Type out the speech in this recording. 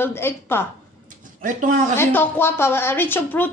Egg pa. Ito nga kasi. Ito, kuha pa. Rich of protein.